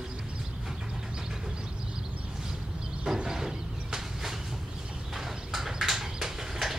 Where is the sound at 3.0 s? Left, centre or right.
Centre.